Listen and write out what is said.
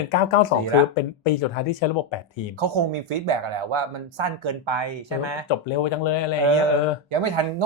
1992 คือเป็นปีสุดท้ายที่ใช้ระบบ 8 ทีม เขาคงมี feedback แหละว่ามันสั้นเกินไปใช่ไหม จบเร็วจังเลยอะไรอย่างเงี้ยเออ ยังไม่ทัน